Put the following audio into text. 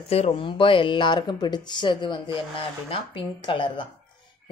அடுத்து ரொம்ப எல்லாருக்கும் பிடிச்சது வந்து என்ன அப்படின்னா பிங்க் கலர் தான்.